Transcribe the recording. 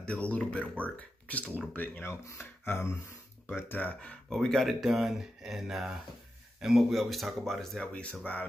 Did a little bit of work, just a little bit, you know. But we got it done, and what we always talk about is that we survived.